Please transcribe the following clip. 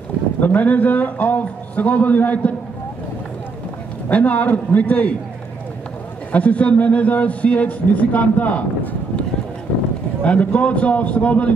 The manager of Sagolband United, NR Meitei, Assistant Manager CH Nisikanta, and the coach of Sagolband.